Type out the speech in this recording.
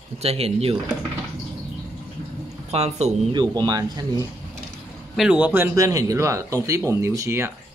จะเห็นอยู่ ความสูงอยู่ประมาณแค่นี้ ไม่รู้ว่าเพื่อนเพื่อนเห็นกันหรือเปล่าตรงที่ผมนิ้วชี้อ่ะ